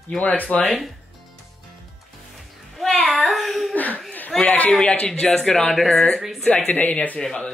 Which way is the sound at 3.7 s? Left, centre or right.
Left.